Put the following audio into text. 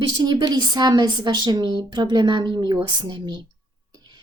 Byście nie byli same z Waszymi problemami miłosnymi.